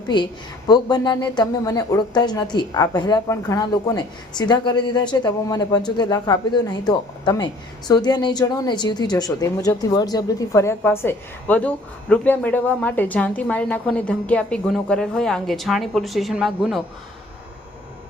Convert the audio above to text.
આરોપીએ ભોગ બનનારને તમે મને ઓળખતા જ નથી, આ પહેલા પણ ઘણા લોકોને સીધા કરી દીધા છે, તમે મને 75 લાખ આપી દો, નહીં તો તમે શોધ્યા નહીં જણો અને જીવથી જશો. તે મુજબથી બળજબરીથી ફરિયાદ પાસે વધુ રૂપિયા મેળવવા માટે જાનથી મારી નાખવાની ધમકી આપી ગુનો કરેલ હોય. આ અંગે છાણી પોલીસ સ્ટેશનમાં ગુનો.